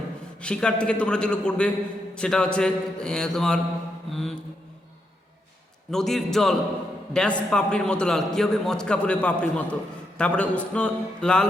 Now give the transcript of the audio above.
শিকার থেকে তোমরা যেগুলো পড়বে সেটা হচ্ছে তোমার নদীর জল ড্যাশ পাপড়ির মতো লাল, কী হবে? মচকা ফুলের পাপড়ির মতো। তারপরে উষ্ণ লাল।